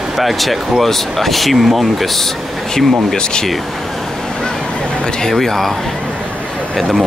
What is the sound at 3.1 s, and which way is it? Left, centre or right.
Speech, centre.